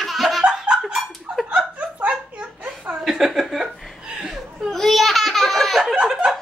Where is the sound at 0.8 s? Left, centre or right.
Centre.